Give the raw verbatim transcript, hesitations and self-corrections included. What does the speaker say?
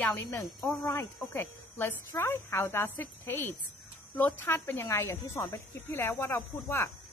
ยาวนิดหนึ่ง Alright, okay, let's try. How does it taste? รสชาติเป็นยังไง อย่างที่สอนไปคลิปที่แล้วว่าเราพูดว่า